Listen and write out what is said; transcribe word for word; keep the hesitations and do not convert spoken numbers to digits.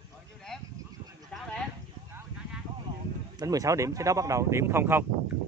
Đến mười sáu điểm, trận đấu bắt đầu điểm không không.